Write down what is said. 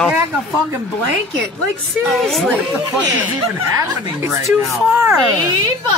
Pack a fucking blanket. Like, seriously. What the fuck is even happening right It's too now? far. Babe.